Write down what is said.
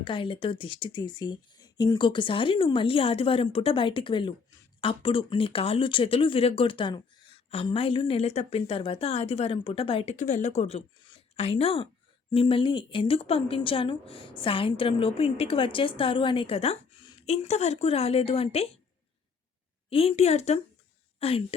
కాయలతో దిష్టి తీసి, ఇంకొకసారి నువ్వు మళ్ళీ ఆదివారం పూట బయటికి వెళ్ళు, అప్పుడు నీ కాళ్ళు చేతులు విరగ్గొడతాను. అమ్మాయిలు నెల తప్పిన తర్వాత ఆదివారం పూట బయటికి వెళ్ళకూడదు. అయినా మిమ్మల్ని ఎందుకు పంపించాను? సాయంత్రం లోపు ఇంటికి వచ్చేస్తారు అనే కదా. ఇంతవరకు రాలేదు అంటే ఏంటి అర్థం అంటూ.